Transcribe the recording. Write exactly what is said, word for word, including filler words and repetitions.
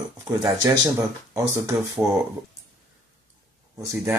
Of course, digestion, but also good for, we'll see that.